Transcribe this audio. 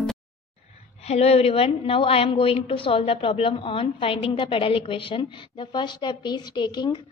Hello everyone, now I am going to solve the problem on finding the pedal equation. The first step is taking